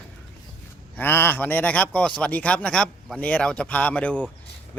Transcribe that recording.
วันนี้นะครับก็สวัสดีครับนะครับ วันนี้เราจะพามาดู